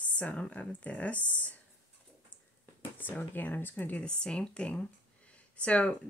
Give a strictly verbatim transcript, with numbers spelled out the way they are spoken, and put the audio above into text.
Some of this. So again, I'm just gonna do the same thing. So